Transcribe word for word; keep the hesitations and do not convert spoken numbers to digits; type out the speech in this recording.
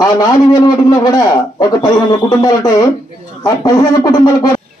ఆ నాలుగు వేల ఓటింగ్ లో కూడా ఒక పదిహేను కుటుంబాలు ఉంటాయి. ఆ పదిహేను కుటుంబాలు కూడా.